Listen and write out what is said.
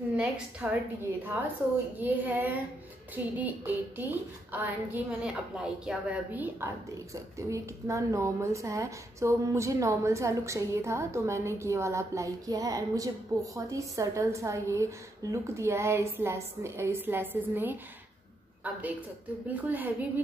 Next third ये था। सो ये है 3D 80 and ये मैंने अप्लाई किया हुआ है अभी, आप देख सकते हो ये कितना नॉर्मल सा है। सो मुझे नॉर्मल सा लुक चाहिए था तो मैंने ये वाला अप्लाई किया है एंड मुझे बहुत ही सटल सा ये लुक दिया है इस लेसेस ने। आप देख सकते हो बिल्कुल हैवी भी।